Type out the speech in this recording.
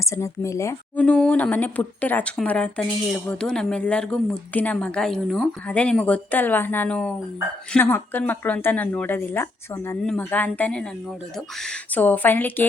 ಆಸನದ ಮೇಲೆ. ಇವನು ನಮ್ಮನೆ ಪುಟ್ಟ ರಾಜ್ಕುಮಾರ ಅಂತಲೇ ಹೇಳ್ಬೋದು. ನಮ್ಮೆಲ್ಲರಿಗೂ ಮುದ್ದಿನ ಮಗ ಇವನು. ಅದೇ ನಿಮಗೆ ಗೊತ್ತಲ್ವಾ, ನಾನು ನಮ್ಮ ಅಕ್ಕನ ಮಕ್ಕಳು ಅಂತ ನಾನು ನೋಡೋದಿಲ್ಲ. ಸೊ ನನ್ನ ಮಗ ಅಂತಲೇ ನಾನು ನೋಡೋದು. So finally.